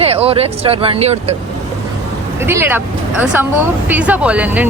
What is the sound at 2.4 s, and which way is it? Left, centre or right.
Speech, centre.